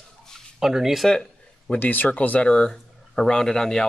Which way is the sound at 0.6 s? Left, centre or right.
Centre.